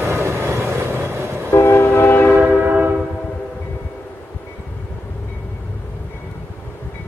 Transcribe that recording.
(no speech)